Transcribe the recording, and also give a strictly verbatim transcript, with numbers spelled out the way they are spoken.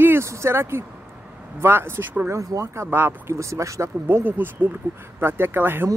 Isso? Será que vai, seus problemas vão acabar? Porque você vai estudar para um bom concurso público para ter aquela remuneração.